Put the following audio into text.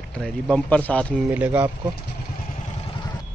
है जी, बम्पर साथ में मिलेगा आपको।